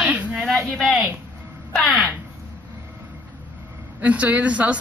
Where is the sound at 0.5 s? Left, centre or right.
Centre.